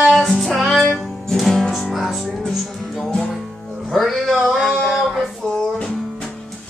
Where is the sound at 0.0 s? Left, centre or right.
Centre.